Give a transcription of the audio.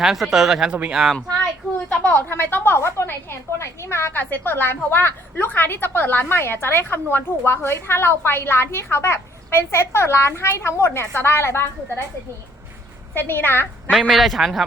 ชั้นสเตอร์กับชั้น swing arm ใช่ คือจะบอกทำไมต้องบอกว่าตัวไหนแถมตัวไหนที่มากับเซ็ตเปิดร้านเพราะว่าลูกค้าที่จะเปิดร้านใหม่อ่ะจะได้คำนวณถูกว่าเฮ้ยถ้าเราไปร้านที่เขาแบบเป็นเซ็ตเปิดร้านให้ทั้งหมดเนี่ยจะได้อะไรบ้างคือจะได้เซตนี้ เซตนี้นะ ไม่ได้ชั้นครับ